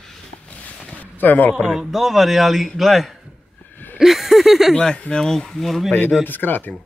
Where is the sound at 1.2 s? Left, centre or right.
Left.